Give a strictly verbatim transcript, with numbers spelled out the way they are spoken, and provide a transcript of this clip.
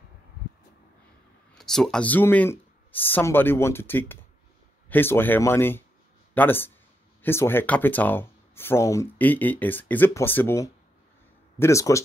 So assuming somebody want to take his or her money, that is his or her capital from A A S, is it possible? This is question.